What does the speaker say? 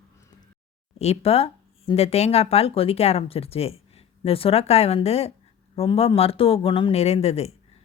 இப்போ இந்த தேங்காய் பால் கொதிக்க ஆரம்பிச்சிருச்சு. இந்த சுரக்காய் ரொம்ப மருத்துவ குணம் நிறைந்தது.